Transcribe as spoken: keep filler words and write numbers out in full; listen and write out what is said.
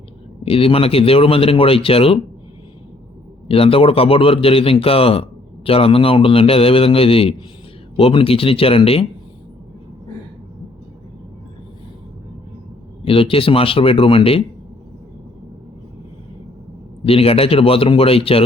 ఇది మనకి దేవుడి మందిరం కూడా ఇచ్చారు. ఇదంతా కూడా కబోర్డ్ వర్క్ జరిగితే ఇంకా చాలా అందంగా ఉంటుందండి. అదేవిధంగా ఇది ఓపెన్ కిచెన్ ఇచ్చారండి. ఇది వచ్చేసి మాస్టర్ బెడ్రూమ్ అండి. దీనికి అటాచ్డ్ బాత్రూమ్ కూడా ఇచ్చారు.